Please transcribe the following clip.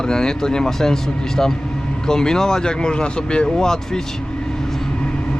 Nie? To nie ma sensu gdzieś tam kombinować, jak można sobie ułatwić.